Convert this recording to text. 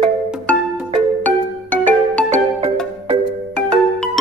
(no speech)